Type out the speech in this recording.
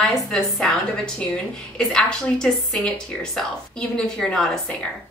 The sound of a tune is actually to sing it to yourself, even if you're not a singer.